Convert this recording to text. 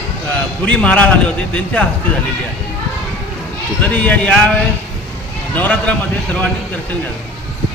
पुरी महाराज आले होते, त्यांच्या हस्ते झालेली आहे. तरी यावेळेस नवरात्रामध्ये सर्वांनी दर्शन घ्यावे.